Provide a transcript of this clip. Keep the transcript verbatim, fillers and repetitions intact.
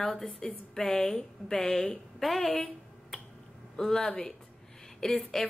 This is Bae, Bae, Bae. Love it. It is every